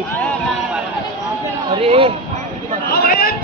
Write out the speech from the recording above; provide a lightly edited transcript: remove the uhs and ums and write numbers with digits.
अरे.